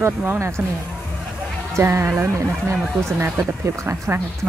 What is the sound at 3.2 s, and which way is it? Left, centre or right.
Speech, right.